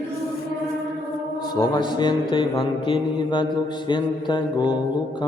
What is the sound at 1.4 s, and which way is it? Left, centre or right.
A man's voice, centre.